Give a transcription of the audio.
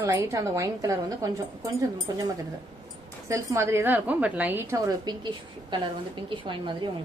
லைட்டாக அந்த wine colour வந்து கொஞ்சம் கொஞ்சம் கொஞ்சமாக தெரியுது. செல்ஃப் மாதிரியே தான் இருக்கும். பட் லைட்டாக ஒரு பிங்கிஷ் கலர் வந்து பிங்கிஷ் ஒயின் மாதிரி உங்களுக்கு.